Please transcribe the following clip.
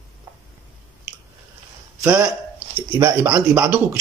يبقى عندكم.